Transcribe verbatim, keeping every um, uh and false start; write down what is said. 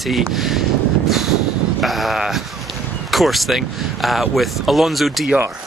Uh, course thing uh, with Alonso D R.